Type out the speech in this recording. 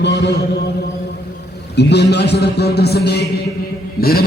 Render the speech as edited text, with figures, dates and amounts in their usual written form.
Indian national കോൺഗ്രസിന്റെ നിരവധി.